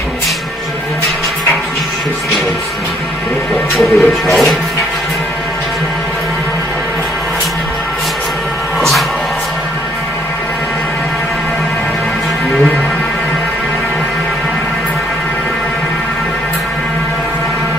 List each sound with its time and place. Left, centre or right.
3.7 s music: centre